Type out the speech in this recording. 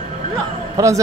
파란색.